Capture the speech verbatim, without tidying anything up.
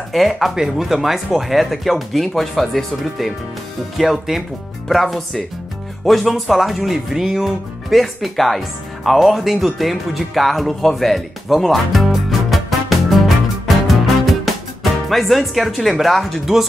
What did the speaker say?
É a pergunta mais correta que alguém pode fazer sobre o tempo. O que é o tempo para você? Hoje vamos falar de um livrinho perspicaz, A Ordem do Tempo, de Carlo Rovelli. Vamos lá! Mas antes quero te lembrar de duas